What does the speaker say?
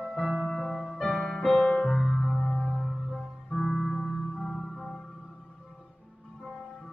(no speech)